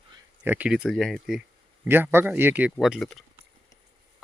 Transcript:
या किडीचं जे आहे ते घ्या बघा, एक एक वाटलं तर.